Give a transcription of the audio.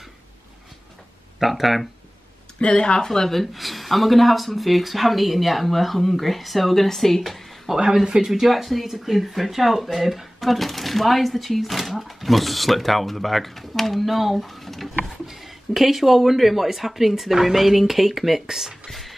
That time. Nearly 11:30, and we're going to have some food because we haven't eaten yet and we're hungry. So we're going to see what we have in the fridge. We do actually need to clean the fridge out, babe. God, why is the cheese like that? Must have slipped out of the bag. Oh no. In case you are wondering what is happening to the remaining cake mix,